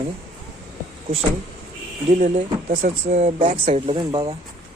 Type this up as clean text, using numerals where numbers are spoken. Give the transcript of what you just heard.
Cushion दिलेले. तसंच back साईडला तुम्ही बघा.